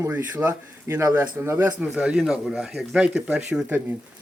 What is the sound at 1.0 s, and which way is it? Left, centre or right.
Speech, right.